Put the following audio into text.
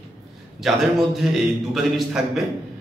যাদের মধ্যে এই দুটো জিনিস থাকবে।